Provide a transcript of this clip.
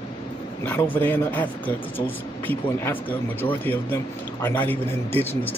Not over there in Africa, because those people in Africa, majority of them are not even indigenous.